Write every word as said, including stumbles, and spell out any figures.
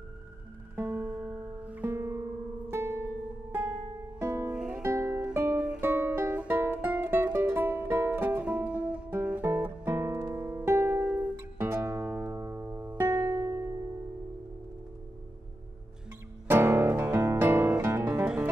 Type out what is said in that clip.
(no speech)